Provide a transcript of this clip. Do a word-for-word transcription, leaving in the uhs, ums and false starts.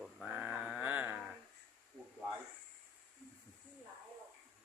มา พูดหลาย หลายหรอก